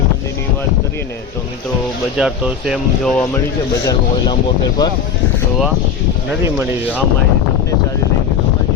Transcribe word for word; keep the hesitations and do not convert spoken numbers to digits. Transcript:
મંદીની વાત કરીએ ને તો મિત્રો, બજાર તો સેમ જોવા મળી છે. બજારમાં કોઈ લાંબો ફેરફાર જોવા નથી મળી રહ્યો. આ માહિતી તમને સારી લાગી.